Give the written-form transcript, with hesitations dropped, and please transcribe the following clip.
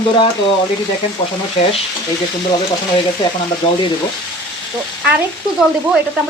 বন্ধুরা, তো অলরেডি দেখেন কষানো শেষ, এই যে সুন্দরভাবে কষানো হয়ে গেছে। এখন আমরা জল দিয়ে দেবো। তো আর একটু জল দেবো, এটাতে আমরা।